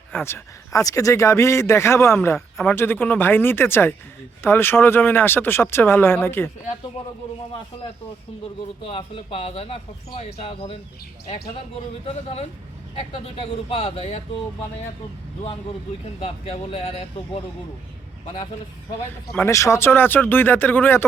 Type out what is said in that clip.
আচ্ছা, আজকে যে গাভী দেখাবো আমরা, আমার যদি কোনো ভাই নিতে চায় তাহলে সরজমিনে আসা তো সবচেয়ে ভালো হয় নাকি? এত বড় গরু মামা, আসলে এত সুন্দর গরু তো আসলে পাওয়া যায় না সবসময়। এটা ধরেন 1000 গরুর ভিতরে ধরেন একটা দুইটা গরু পাওয়া যায়, এত মানে এত জোয়ান গরু, দুইখান দাঁত কে বলে, আর এত বড় গরু মানে আসলে সবাই তো মানে সচরাচর দুই দাঁতের গরু এত।